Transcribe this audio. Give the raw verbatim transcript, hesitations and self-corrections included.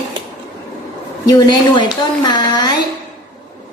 อยู่ในหน่วยต้นไม้